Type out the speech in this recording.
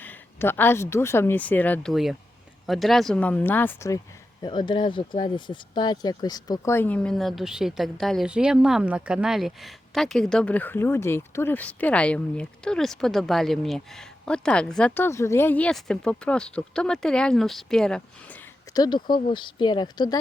To aż dusza mnie się raduje. Od razu mam nastrój, od razu kładę się spać, jakoś spokojnie mi na duszy i tak dalej, że ja mam na kanale takich dobrych ludzi, którzy wspierają mnie, którzy spodobali mnie. O tak, za to, że ja jestem po prostu. Kto materialno wspiera, kto duchowo wspiera, kto daje.